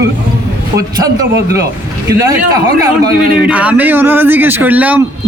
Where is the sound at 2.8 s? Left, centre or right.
Centre.